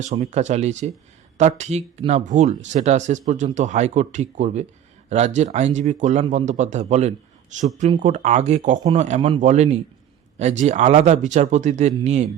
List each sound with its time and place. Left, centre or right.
0.0 s speech: right